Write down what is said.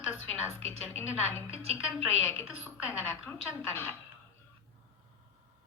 ತಸ್ವಿನಾಸ್ kitchen. ಇನ್ನು ನಾನು ನಿಮ್ಗೆ ಚಿಕನ್ ಫ್ರೈ ಆಗಿದ್ದು ಸುಕ್ಕ ಹೆಂಗನೆ ಹಾಕ್ರು ಚಂತಂಡೆ.